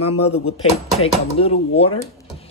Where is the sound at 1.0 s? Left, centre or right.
Centre.